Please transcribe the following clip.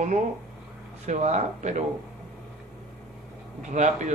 Uno se va, pero rápido.